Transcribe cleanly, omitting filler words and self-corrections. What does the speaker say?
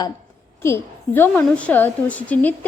की जो मनुष्य तुळशीची नित्य.